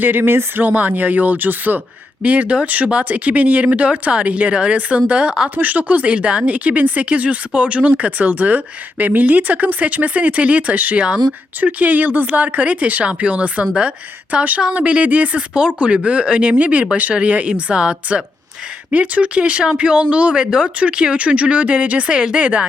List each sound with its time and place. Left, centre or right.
0.0 s speech: right
0.6 s speech: right
2.2 s speech: right
5.5 s speech: right
10.9 s speech: right
11.6 s speech: right